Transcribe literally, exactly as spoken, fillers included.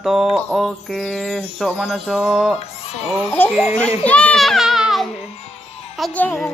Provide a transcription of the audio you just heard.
To, oke. Sok mana sok? Oke. Lagi.